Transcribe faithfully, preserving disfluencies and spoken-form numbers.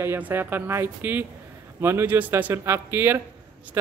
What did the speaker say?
Yang saya akan naiki menuju stasiun akhir.